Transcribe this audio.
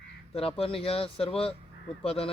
तर आपण ह्या सर्व उत्पादनां.